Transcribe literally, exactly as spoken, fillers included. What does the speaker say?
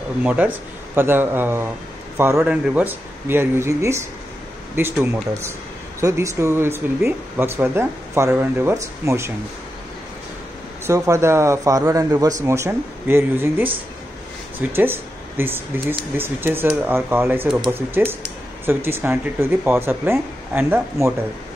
Motors. For the uh, forward and reverse, we are using these these two motors. So these two wheels will be works for the forward and reverse motion. So for the forward and reverse motion, we are using these switches. This this is these switches are, are called as a robot switches. So which is connected to the power supply and the motor.